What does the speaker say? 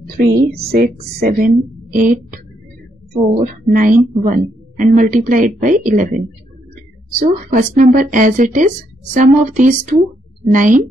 3, 6, 7, 8, 4, 9, 1 and multiply it by 11. So first number as it is, sum of these two 9.